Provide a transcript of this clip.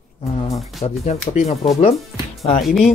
Chargernya tapi no problem. Nah, ini.